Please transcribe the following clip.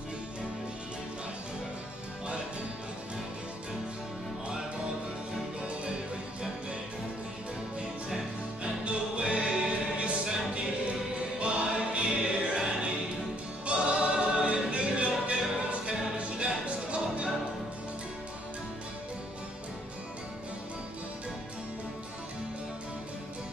To companies I took her, I did not mind expense. I bought her two gold earrings and they cost me 15 cents. And away you Santy, my dear Annie. Oh, you New York girls can dance the polka.